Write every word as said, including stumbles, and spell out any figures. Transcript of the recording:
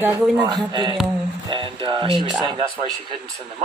Gagawin na natin yung And uh, she was saying that's why she couldn't send the